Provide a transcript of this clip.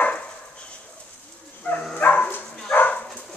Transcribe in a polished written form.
No.